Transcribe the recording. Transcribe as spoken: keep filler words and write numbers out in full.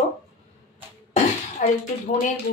আর একটু ধনের গুঁড়ো।